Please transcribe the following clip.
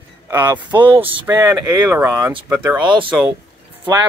Full span ailerons, but they're also flap.